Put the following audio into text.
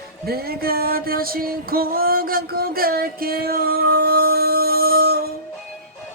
내가 대신 꼭 안고 갈게요.